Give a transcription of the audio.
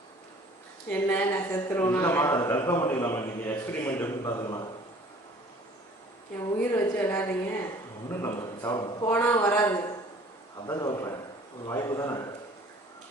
என்ன, நான் செத்துருவேனா? இல்லைம்மா, அதை கன்ஃபார்ம் பண்ணிக்கலாமா? இன்னைக்கு எக்ஸ்பெரிமெண்ட் எப்படின்னு பார்த்துக்கலாம். என் உயிரை வச்சு விளையாடுறீங்க. ஒன்றும் இல்லைம்மா, சாப்பிடுமா. போனால் வராது. அதான் சொல்கிறேன், ஒரு வாய்ப்பு தானே.